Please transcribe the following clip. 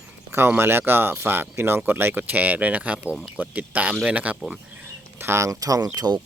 เข้ามาแล้วก็ฝากพี่น้องกดไลค์กดแชร์ด้วยนะครับผมกดติดตามด้วยนะครับผม ทางช่องโชว์